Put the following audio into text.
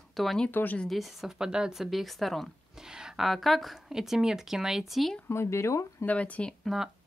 то они тоже здесь совпадают с обеих сторон. А как эти метки найти? Мы берем, давайте на